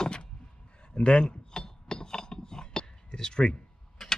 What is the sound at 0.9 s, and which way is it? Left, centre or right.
Filing, left.